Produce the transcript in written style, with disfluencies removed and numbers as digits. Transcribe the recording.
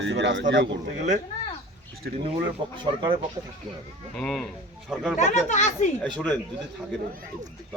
রাস্তাটা করতে গেলে তৃণমূলের পক্ষে, সরকারের পক্ষে থাকতে হবে। সরকারের পক্ষে, এই শোনেন, যদি থাকে।